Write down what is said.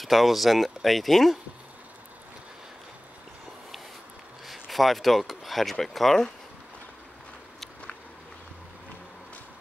2018, 5-dog hatchback car.